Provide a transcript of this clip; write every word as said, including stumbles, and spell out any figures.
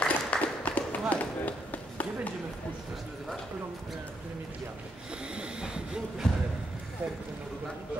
Słuchaj, gdzie będziemy wpuszczać? Którą, którym jedziemy?